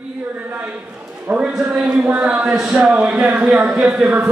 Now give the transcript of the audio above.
Here tonight. Originally, we weren't on this show. Again, we are Gift Giver.